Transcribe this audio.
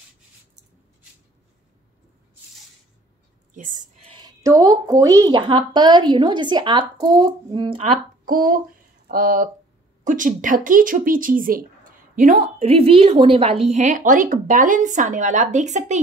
Yes, तो कोई यहाँ पर जैसे आपको कुछ ढकी छुपी चीजें रिवील होने वाली हैं और एक बैलेंस आने वाला। आप देख सकते हैं।